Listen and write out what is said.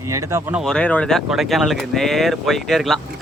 எடுத்தா போனால் ஒரே ரோடு தான் கொடைக்கானலுக்கு நேர் போய்கிட்டே இருக்கலாம்.